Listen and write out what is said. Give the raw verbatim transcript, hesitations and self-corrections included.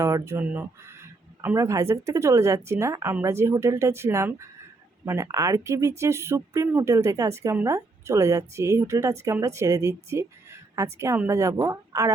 যাওয়ার জন্য। আমরা ভাইজাগ থেকে চলে যাচ্ছি না, আমরা যে হোটেলটায় ছিলাম মানে আর কে বিচের সুপ্রিম হোটেল থেকে আজকে আমরা চলে যাচ্ছি। এই হোটেলটা আজকে আমরা ছেড়ে দিচ্ছি। আজকে আমরা যাব আর।